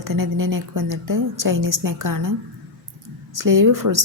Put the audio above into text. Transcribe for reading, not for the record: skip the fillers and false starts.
തന്നെ ഇതിന്റെ നെക്ക് വന്നിട്ട് ചൈനീസ് നെക്കാണ്. Sleeve full.